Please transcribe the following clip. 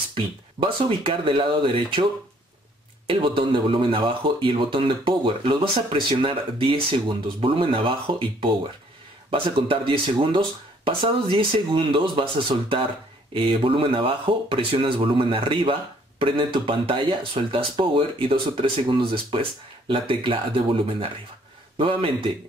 Spin. Vas a ubicar del lado derecho el botón de volumen abajo y el botón de power. Los vas a presionar 10 segundos, volumen abajo y power. Vas a contar 10 segundos. Pasados 10 segundos vas a soltar volumen abajo, presionas volumen arriba, prende tu pantalla, sueltas power y 2 o 3 segundos después la tecla de volumen arriba. Nuevamente,